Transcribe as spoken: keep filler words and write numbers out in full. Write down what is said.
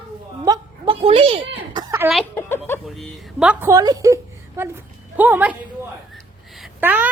บล็อกบล็อกโคลี่ อะไร บล็อกโคลี่ มันพูดไหม ตา